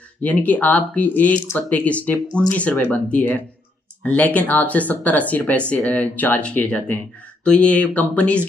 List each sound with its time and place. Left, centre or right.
0.2 s speech: left
2.7 s speech: left